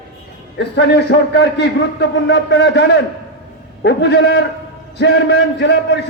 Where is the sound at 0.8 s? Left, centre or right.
Left.